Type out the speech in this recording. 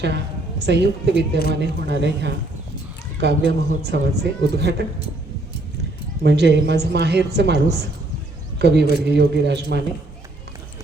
संयुक्त विद्यमाने होणाऱ्या ह्या काव्य महोत्सवाचे उद्घाटक म्हणजे माझं माहेरचं माणूस कविवर्य योगीराज माने.